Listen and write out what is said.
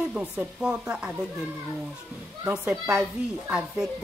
Dans ses portes avec des louanges, dans ses parvis avec